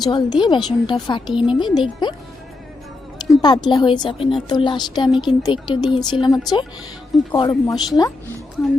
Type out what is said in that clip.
জল দিয়ে বেসনটা ফাটিয়ে নেবে, দেখবে পাতলা হয়ে যাবে না। তো লাস্টে আমি কিন্তু একটু দিয়েছিলাম হচ্ছে গরম মশলা।